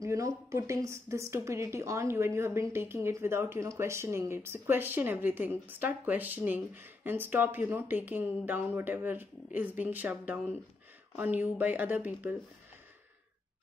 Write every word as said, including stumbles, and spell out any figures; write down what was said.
you know, putting this stupidity on you, and you have been taking it without, you know, questioning it. So question everything, start questioning and stop, you know, taking down whatever is being shoved down on you by other people.